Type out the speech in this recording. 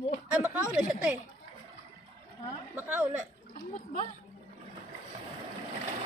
Ay, makaon na siya, te. Ha? Makaon na. Amot ba?